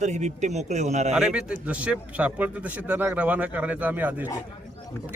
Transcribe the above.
तर हे बिबटे मोकळे होणार आहे. अरे, मी जसे सापडते तसे त्यांना रवाना करण्याचा आम्ही आदेश देतो.